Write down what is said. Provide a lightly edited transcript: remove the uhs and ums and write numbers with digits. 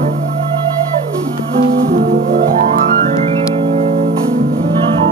(no speech)